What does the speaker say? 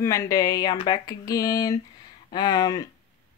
Monday. I'm back again.